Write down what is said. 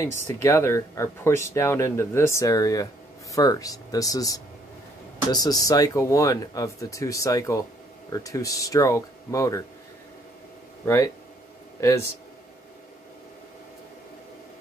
Together are pushed down into this area first. This is cycle one of the two cycle or two stroke motor, right? Is